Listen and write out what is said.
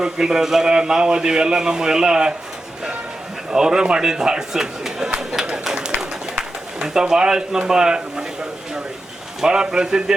ವಕೀಲರು ಅದಾರ, ನಾವು ಅದೀವಿ, ಎಲ್ಲ ನಮ್ಮ ಎಲ್ಲ ಅವರೇ ಮಾಡಿದ ಆರ್ಟ್ಸ್. ಇಂಥ ಭಾಳಷ್ಟು ನಮ್ಮ ಭಾಳ ಪ್ರಸಿದ್ಧಿ.